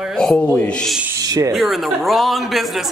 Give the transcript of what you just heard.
Holy shit. We were in the wrong business.